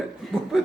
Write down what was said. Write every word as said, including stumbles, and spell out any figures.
Bhupathi.